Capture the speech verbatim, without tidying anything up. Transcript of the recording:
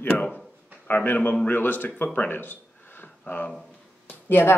You know, our minimum realistic footprint is. Um, Yeah, that.